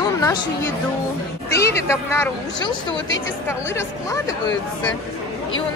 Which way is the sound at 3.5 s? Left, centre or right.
Centre.